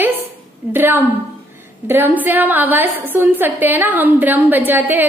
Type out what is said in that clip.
Drum. Drum से हम आवाज सुन सकते हैं ना, हम ड्रम बजाते हैं।